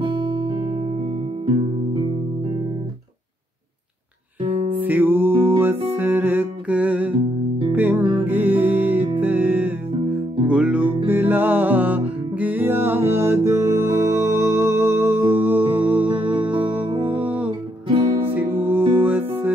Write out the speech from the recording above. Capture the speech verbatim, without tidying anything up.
සිව්වසරක පෙම් ගීතය ගොළු වෙලා ගියාදෝ. සිව්වසරක.